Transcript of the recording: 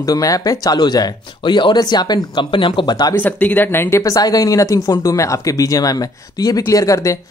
2 में यहाँ पे चालू हो जाए। और ये और यहाँ पे कंपनी हमको बता भी सकती है कि that 90 FPS आएगा ही नहीं नथिंग फोन 2 में आपके BGMI में, तो ये भी क्लियर कर दे।